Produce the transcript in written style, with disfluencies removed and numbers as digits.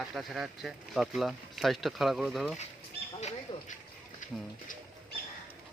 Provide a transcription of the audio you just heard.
কাতলা ছাড়া হচ্ছে। কাতলা সাইজটা খাড়া করে ধরো। হুম।